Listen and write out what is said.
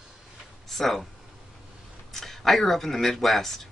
So, I grew up in the Midwest.